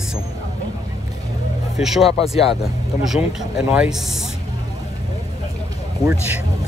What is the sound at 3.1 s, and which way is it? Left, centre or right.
Speech, centre.